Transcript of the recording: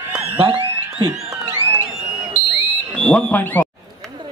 Back kick. 1.4.